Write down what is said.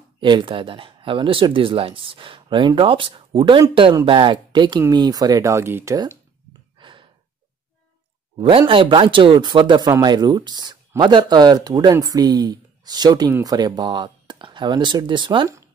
ಹೇಳ್ತಾ ಇದ್ದಾನೆ. Have understood these lines? Raindrops wouldn't turn back, taking me for a dog eater. When I branch out further from my roots, Mother Earth wouldn't flee, shouting for a bath. Have understood this one?